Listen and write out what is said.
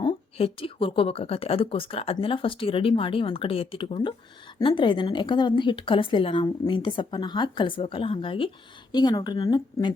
ಹೆಚ್ಚಿ ಹುರ್ಕೋಬೇಕಾಗತ್ತೆ. ಅದಕ್ಕೋಸ್ಕರ ಅದನ್ನೆಲ್ಲ ಫಸ್ಟಿಗೆ ರೆಡಿ ಮಾಡಿ ಒಂದು ಕಡೆ ಎತ್ತಿಟ್ಕೊಂಡು ನಂತರ ಇದನ್ನು, ಯಾಕಂದ್ರೆ ಅದನ್ನ ಹಿಟ್ಟು ಕಲಸಲಿಲ್ಲ ನಾವು, ಮೆಂತ್ಯ ಸೊಪ್ಪನ್ನು ಹಾಕಿ ಕಲಸ್ಬೇಕಲ್ಲ, ಹಾಗಾಗಿ ಈಗ ನೋಡಿರಿ ನಾನು ಮೆಂತ್ಯ.